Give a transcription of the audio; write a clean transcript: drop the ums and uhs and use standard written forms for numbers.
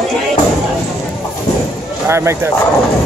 All right, make that.